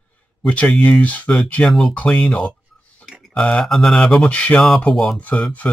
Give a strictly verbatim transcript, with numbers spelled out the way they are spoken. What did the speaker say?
which I use for general cleanup, uh, and then I have a much sharper one for, for